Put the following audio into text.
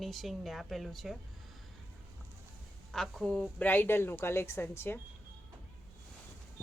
ફિનિશિંગને આપેલું છે. આખું બ્રાઇડલનું કલેક્શન છે.